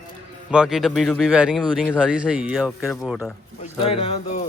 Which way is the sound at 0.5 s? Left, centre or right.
Centre.